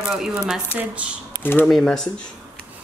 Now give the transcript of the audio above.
I wrote you a message. You wrote me a message?